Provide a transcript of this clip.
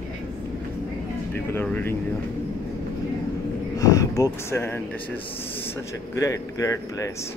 People are reading their books, and this is such a great, great place.